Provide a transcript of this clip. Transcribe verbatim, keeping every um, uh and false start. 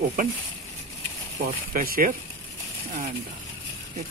Open for fresh air and.